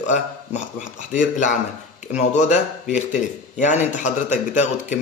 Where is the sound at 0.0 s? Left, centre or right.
Left.